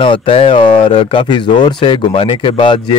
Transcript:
होता है और काफ़ी ज़ोर से घुमाने के बाद ये।